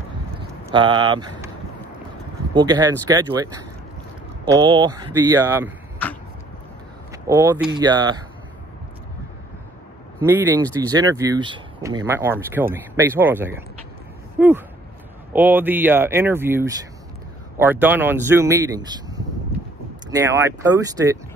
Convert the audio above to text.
We'll go ahead and schedule it. All the meetings, these interviews. I mean, my arms kill me. Mace, hold on a second. Whew. All the interviews are done on Zoom meetings. Now, I post it.